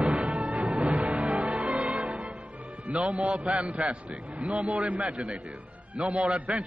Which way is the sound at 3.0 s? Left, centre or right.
Centre.